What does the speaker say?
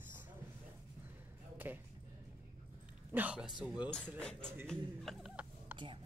Okay. No. Russell Wilson at 2. Damn.